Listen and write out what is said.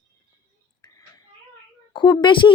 খুব বেশি।